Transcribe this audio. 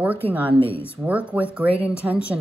Working on these. Work with great intention.